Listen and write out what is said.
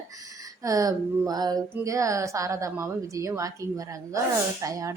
இங்கே சாரதாம்மாவும் விஜயும் வாக்கிங் வராங்க. டயர்டாக.